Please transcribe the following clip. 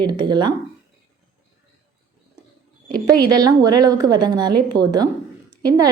எடுத்துக்கலாம். இப்போ இதெல்லாம் ஓரளவுக்கு வதங்கினாலே போதும். இந்த